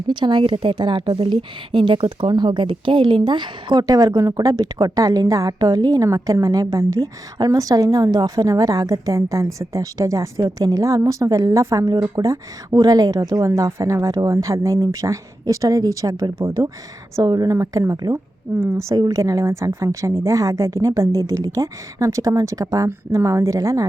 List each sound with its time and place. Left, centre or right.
0.1 s a woman's voice: right
13.4 s a woman's voice: right
17.4 s a woman's voice: right
18.9 s a woman's voice: right
19.2 s a woman's voice: right